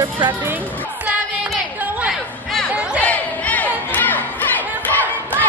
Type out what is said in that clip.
We're prepping. 7, 8, go 1, 2, 3, 8, 9, 8, 7,